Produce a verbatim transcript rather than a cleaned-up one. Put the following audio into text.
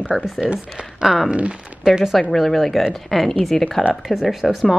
Purposes. Um, they're just like really, really good and easy to cut up because they're so small.